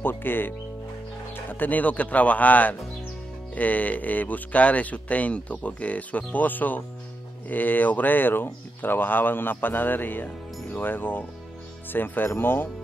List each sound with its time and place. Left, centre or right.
0.0 s speech: left